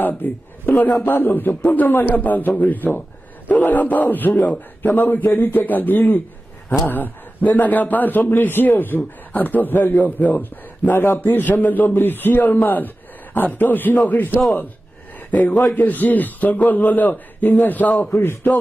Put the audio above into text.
Τον αγαπάνε αυτό. Πού τον αγαπάνε τον Χριστό; Τον αγαπάω σου λέω. Και άμα έχω κερί και καντήλι, δεν αγαπάς τον πλησίον σου. Αυτό θέλει ο Θεός. Να αγαπήσουμε τον πλησίον μας. Αυτός είναι ο Χριστός. Εγώ και εσείς στον κόσμο λέω είμαι σαν ο Χριστός.